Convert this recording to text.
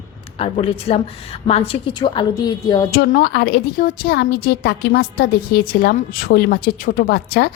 আর বলেছিলাম মাংসে কিছু আলু দিয়ে দেওয়ার জন্য। আর এদিকে হচ্ছে আমি যে টাকি মাছটা দেখিয়েছিলাম, শোল মাছের ছোট বাচ্চা।